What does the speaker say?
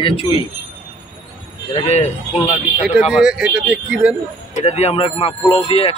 এই যে চুই, যেটাকে খুলনার বিখ্যাত খাবার। এটা দিয়ে কি দেন? এটা দিয়ে আমরা পোলাও দিয়ে।